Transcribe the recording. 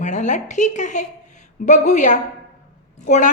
म्हणाला, ठीक आहे, बघूया कोणा.